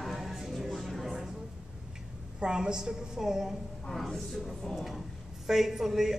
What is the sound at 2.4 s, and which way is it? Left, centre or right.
A man's voice, centre.